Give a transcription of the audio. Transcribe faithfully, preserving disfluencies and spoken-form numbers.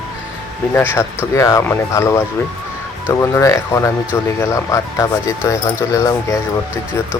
বিনা স্বার্থকে মানে ভালোবাসবে। তো বন্ধুরা, এখন আমি চলে গেলাম, আটটা বাজে। তো এখন চলে এলাম গ্যাস ভরতে, যেহেতু।